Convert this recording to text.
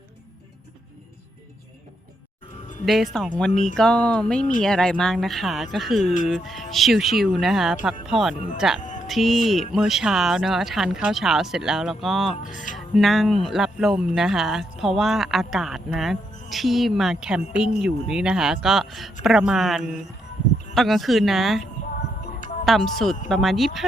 Day 2วันนี้ก็ไม่มีอะไรมากนะคะก็คือชิลๆนะคะ พักผ่อนจากที่เมื่อเช้าเนาะทานข้าวเช้าเสร็จแล้วแล้วก็ นั่งรับลมนะคะเพราะว่าอากาศนะที่มาแคมปิ้งอยู่นี่นะคะ ก็ประมาณ ตอนกลางคืนนะ ต่ำสุดประมาณ